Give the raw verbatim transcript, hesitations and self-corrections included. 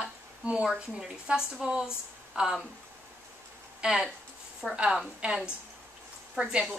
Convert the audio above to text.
More community festivals, um, and for, um, and for example,